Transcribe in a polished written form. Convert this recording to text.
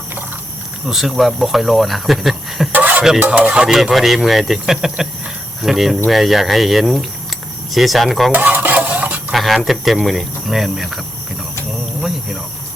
รู้สึกว่าบ่ค่อยรอนะครับพี่น้อง เริ่มเฒ่าครับ พอดี เริ่ม พอดีเมื่อยติ มื้อนี้เมื่อยอยากให้เห็นสีสันของอาหารเต็มๆมื้อนี้ แม่นแม่นครับพี่น้อง โอ้ยพี่น้อง